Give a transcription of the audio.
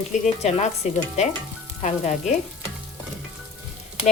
ಗಂಟ್ಲಿಗೆ ಚೆನ್ನಾಗಿ ಸಿಗುತ್ತೆ. ಹಾಗಾಗಿ.